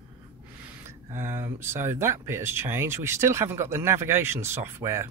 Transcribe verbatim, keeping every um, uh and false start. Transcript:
Um, so that bit has changed. We still haven't got the navigation software.